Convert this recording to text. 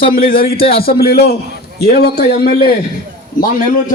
Assembly జరిగితే అసెంబ్లీలో ఏ ఒక్క ఎమ్మెల్యే మా నెల్లూరు.